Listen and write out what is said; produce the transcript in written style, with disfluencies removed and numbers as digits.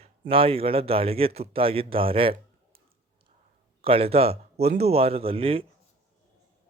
ನಾಯಿಗಳ ದಾಳಿಗೆ ತುತ್ತಾಗಿದ್ದಾರೆ. ಕಳೆದ ಒಂದು ವಾರದಲ್ಲಿ.